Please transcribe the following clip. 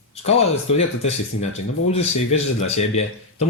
Szkoła, ale studia to też jest inaczej, no bo uczysz się i wiesz, że dla siebie, to.